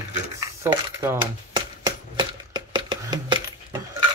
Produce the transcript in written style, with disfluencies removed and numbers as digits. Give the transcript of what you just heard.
Sok tam.